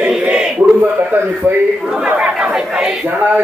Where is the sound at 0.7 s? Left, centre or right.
Right.